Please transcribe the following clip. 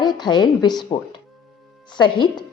થયેલ વિસ્ફોટ સહિત.